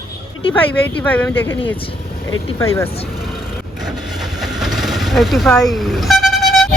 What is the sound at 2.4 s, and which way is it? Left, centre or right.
Speech, centre.